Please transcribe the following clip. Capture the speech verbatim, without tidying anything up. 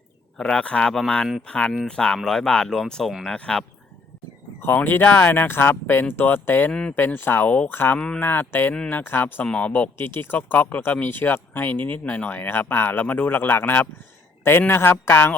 ราคาประมาณ พันสามร้อย บาทรวมส่งนะครับ ของที่ได้นะครับเป็นตัวเต็นท์เป็นเสาค้ำหน้าเต็นท์นะครับ สมอบกกิ๊กกิ๊กก๊อกก๊อกแล้วก็มีเชือกให้นิดๆหน่อยๆนะครับอ่าเรามาดูหลักๆนะครับ เต็นท์นะครับกาง